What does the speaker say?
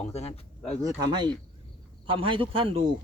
ซะงั้นก็คือทำให้ทุกท่านดู